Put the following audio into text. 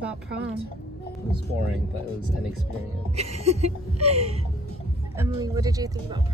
About prom? It was boring, but it was an experience. Emily, what did you think about